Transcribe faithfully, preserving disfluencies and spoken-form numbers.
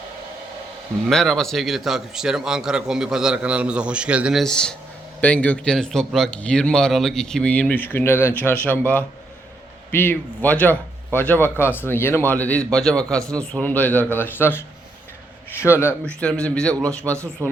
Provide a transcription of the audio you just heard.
Merhaba sevgili takipçilerim, Ankara Kombi Pazarı kanalımıza hoş geldiniz. Ben Gökdeniz Toprak, yirmi Aralık iki bin yirmi üç günlerden çarşamba. Bir vaca, baca vakasının yeni mahalledeyiz. Baca vakasının sonundayız arkadaşlar. Şöyle müşterimizin bize ulaşması sonu.